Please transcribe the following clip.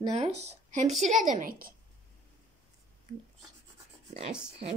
Nurse hemşire demek. Nurse.